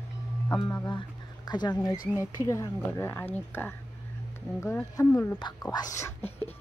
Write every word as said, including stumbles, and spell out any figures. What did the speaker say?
엄마가 가장 요즘에 필요한 거를 아니까 그런 걸 현물로 바꿔왔어.